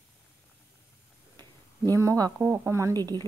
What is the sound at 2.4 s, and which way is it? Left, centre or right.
Speech, right.